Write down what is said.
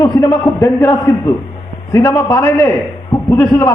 Cinema খুব dangerous, কিন্তু cinema বানাইলে খুব বুঝে শুনে।